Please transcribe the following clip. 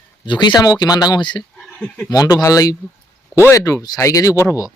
জুখি চাম আকৌ কিমান ডাঙৰ হৈছে, মনটো ভাল লাগিব। কৈ এইটো 4 কেজি ওপৰত হ'ব।